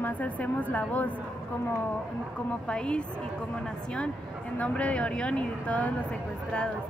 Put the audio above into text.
Más alcemos la voz como país y como nación en nombre de Orión y de todos los secuestrados.